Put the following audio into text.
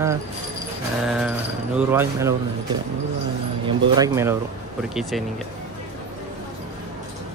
100 ரூபாய்க்கு மேலே வரும்னு நினைக்கிறேன். 180 ரூபாய்க்கு மேலே வரும் ஒரு கீ செயின் இங்கே.